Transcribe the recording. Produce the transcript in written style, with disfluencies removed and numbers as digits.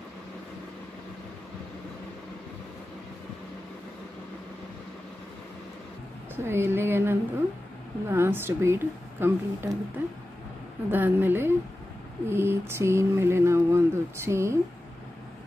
So ಇಲ್ಲಿಗೆ ನಂದು last bead complete ಆಗುತ್ತೆ. ಅದಾದಮೇಲೆ ಈ ಚೈನ್ ಮೇಲೆ ನಾವು ಒಂದು ಚೈನ್.